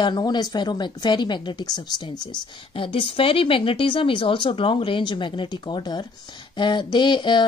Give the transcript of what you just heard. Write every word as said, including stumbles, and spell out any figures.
Are known as ferromag- ferrimagnetic substances. Uh, this ferrimagnetism is also long range magnetic order. Uh, they uh,